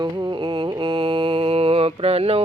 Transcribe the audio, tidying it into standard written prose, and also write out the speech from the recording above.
ประน